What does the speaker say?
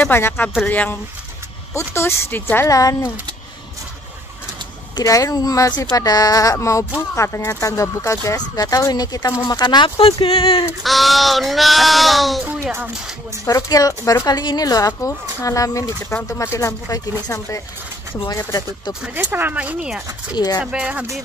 Banyak kabel yang putus di jalan. Kirain masih pada mau buka, ternyata nggak buka guys. Nggak tahu ini kita mau makan apa guys. Oh no. Mati lampu ya ampun. Baru kali ini loh aku ngalamin di Jepang tuh mati lampu kayak gini sampai semuanya pada tutup. Berarti selama ini ya? Iya. Sampai hampir.